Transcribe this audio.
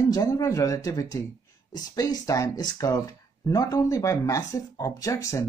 In general relativity, space-time is curved not only by massive objects in